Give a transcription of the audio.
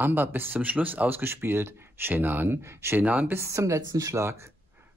Amber bis zum Schluss ausgespielt. Shenan, Shenan bis zum letzten Schlag.